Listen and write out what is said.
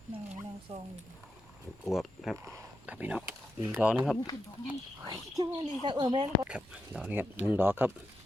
นั่งซองอยู่ อวบครับ ครับพี่น้อง อีกดอกหนึ่งครับ ดอกใหญ่ เฮ้ย แม่นอีกแล้ว เออ แม่น ครับ ดอกนี้ครับ หนึ่งดอกครับ